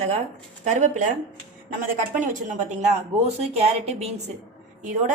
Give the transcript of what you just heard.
மிளகாய், கருவேப்பிலை, நம்ம இதை கட் பண்ணி வச்சுருந்தோம் பார்த்தீங்களா, கோஸு, கேரட்டு, பீன்ஸு, இதோட.